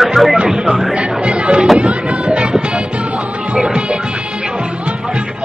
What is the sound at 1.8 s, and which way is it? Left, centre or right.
Speech, right.